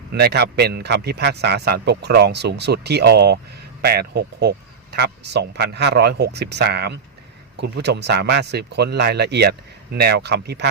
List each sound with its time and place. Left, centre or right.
0.1 s a man's voice: right